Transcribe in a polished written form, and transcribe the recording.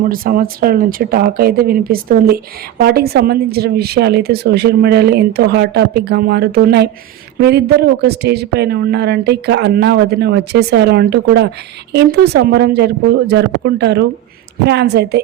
3 సంవత్సరాల నుంచి టాక్ అయితే వినిపిస్తుంది. వాటికి సంబంధించిన విషయాలు అయితే సోషల్ మీడియాలో ఎంతో హాట్ టాపిక్గా మారుతున్నాయి. వీరిద్దరూ ఒక స్టేజ్ పైన ఉన్నారంటే ఇక అన్నా వదిన వచ్చేసారు అంటూ కూడా ఎంతో సంబరం జరుపుకుంటారు ఫ్యాన్స్ అయితే.